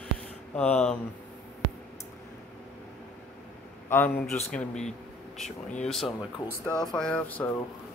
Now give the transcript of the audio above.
I'm just gonna be showing you some of the cool stuff I have, so.